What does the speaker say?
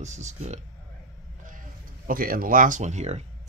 This is good. Okay, and the last one here.